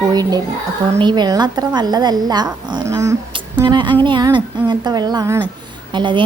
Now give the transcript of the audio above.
പോയിട്ടുണ്ടായിരുന്നു. അപ്പോൾ ഈ വെള്ളം അത്ര നല്ലതല്ല, കാരണം അങ്ങനെയാണ്, അങ്ങനത്തെ വെള്ളമാണ്. അതിലധികം.